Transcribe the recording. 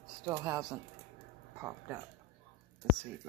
Still hasn't popped up the seedling.